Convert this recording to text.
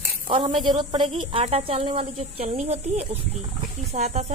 और हमें जरूरत पड़ेगी आटा चालने वाली जो चलनी होती है उसकी सहायता से।